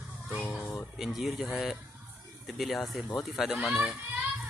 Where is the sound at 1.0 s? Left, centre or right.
Centre.